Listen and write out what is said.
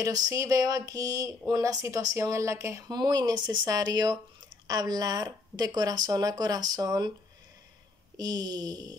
Pero sí veo aquí una situación en la que es muy necesario hablar de corazón a corazón y